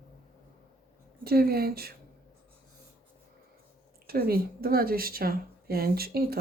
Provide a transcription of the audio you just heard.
9, czyli 25 i to.